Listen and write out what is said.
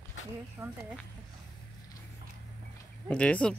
Sí, son de estos. De esos.